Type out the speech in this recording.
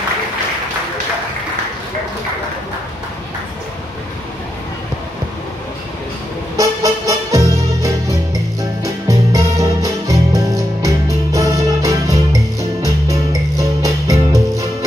(no speech)